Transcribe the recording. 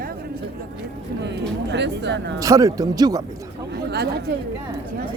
그랬어. 차를 등지고 갑니다. 맞아.